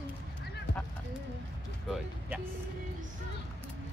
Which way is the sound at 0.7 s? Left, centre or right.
Left.